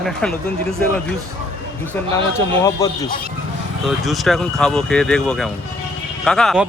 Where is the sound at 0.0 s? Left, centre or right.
Centre.